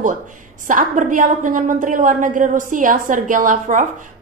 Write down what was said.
Saat berdialog dengan Menteri Luar Negeri Rusia Sergei Lavrov,